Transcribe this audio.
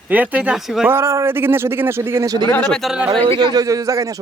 এদিকে নিয়ে এসো, এদিকে নিয়ে এসো, এদিকে নিয়ে এসো, এদিকে নিয়ে এসো। আরে, ওই জায়গায় নিয়ে এসো।